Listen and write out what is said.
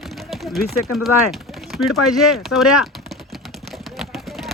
20 सेकंदच आहे, स्पीड पाहिजे सौर्या.